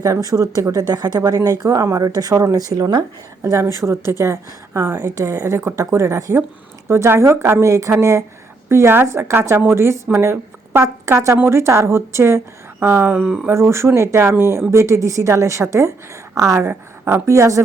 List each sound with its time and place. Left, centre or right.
0.0 s speech: right
3.4 s a woman's voice: right
13.1 s speech: centre
13.5 s a woman's voice: right